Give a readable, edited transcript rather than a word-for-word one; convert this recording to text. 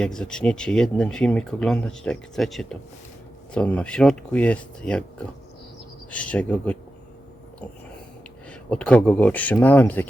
Jak zaczniecie jeden filmik oglądać, to jak chcecie, to co on ma w środku jest, jak go, z czego go, od kogo go otrzymałem, z